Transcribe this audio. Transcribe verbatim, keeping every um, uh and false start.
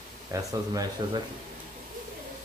Essas mechas aqui.